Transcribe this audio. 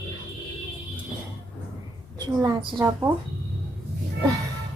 চুল আঁচড়াবো।